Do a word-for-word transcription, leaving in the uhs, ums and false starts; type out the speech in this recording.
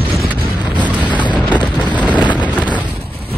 (no speech)